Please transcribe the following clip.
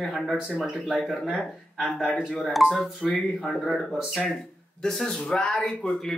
100 से मल्टीप्लाई करना है and that is your answer 300%। This is very quickly.